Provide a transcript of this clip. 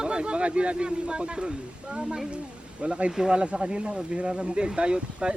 Baka di natin makontrol. Wala kayong tiwala sa kanila, mabihira naman. Hindi, tayo.